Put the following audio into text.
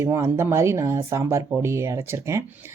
அந்த மாதிரி நான் சாம்பார் பொடி அரைச்சிருக்கேன்.